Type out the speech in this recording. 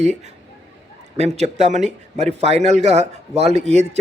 మేము చెప్తామని, మరి ఫైనల్గా వాళ్ళు ఏది.